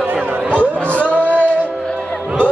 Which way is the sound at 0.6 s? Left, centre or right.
Right.